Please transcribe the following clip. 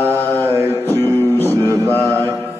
To survive.